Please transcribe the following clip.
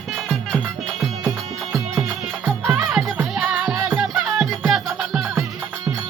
கம்மாடி மலையாள கம்மாடி தேசமெல்லாம்.